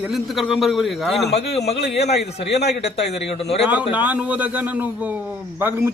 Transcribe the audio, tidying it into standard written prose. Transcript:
ಎಲ್ಲಿಂದ ಕರ್ಕೊಂಬರ್ಬೇಕು ಈಗ? ಇನ್ನು ಮಗಳಿಗೆ ಏನಾಗಿದೆ ಸರ್? ಏನಾಗಿ ಡೆತ್ ಆಗಿದೆ ಈಗ? ನೊರೆ ಬರ್ತಾ ನಾನು ಹೋದಾಗ ನಾನು ಬಾಗಿಲು.